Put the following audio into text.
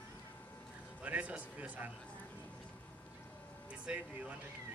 Bwana Yesu asifiwe sana. We said we wanted to be